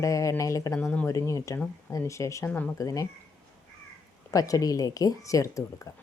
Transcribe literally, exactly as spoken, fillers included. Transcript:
എണ്ണയിൽ കിടന്നൊന്ന് മൊരിഞ്ഞ് കിട്ടണം. അതിനുശേഷം നമുക്കിതിനെ പച്ചടിയിലേക്ക് ചേർത്ത് കൊടുക്കാം.